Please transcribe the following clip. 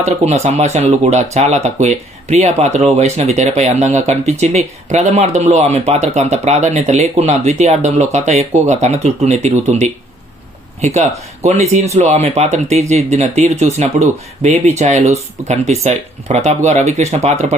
పాత్రకున్న సంభాషణలు కూడా చాలా తక్కువే. ప్రియా పాత్రలో వైష్ణవి తెరపై అందంగా కనిపించింది. ప్రథమార్థంలో ఆమె పాత్రకు అంత ప్రాధాన్యత లేకున్నా ద్వితీయార్థంలో కథ ఎక్కువగా తన చుట్టూనే తిరుగుతుంది. ఇక కొన్ని సీన్స్లో ఆమె పాత్రను తీర్చిదిద్దిన తీరు చూసినప్పుడు బేబీ ఛాయలు కనిపిస్తాయి. ప్రతాప్గా రవికృష్ణ పాత్ర.